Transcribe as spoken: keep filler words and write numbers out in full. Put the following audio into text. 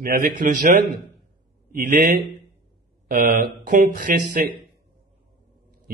Mais avec le jeûne, il est euh, compressé.